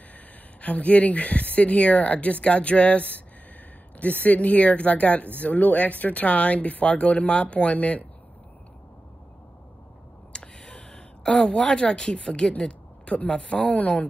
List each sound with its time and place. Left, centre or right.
0.6 s speech: left
10.3 s speech: centre